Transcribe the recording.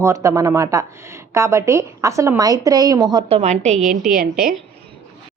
ముహూర్తం అన్నమాట. కాబట్టి అసలు మైత్రేయి ముహూర్తం అంటే ఏంటి అంటే,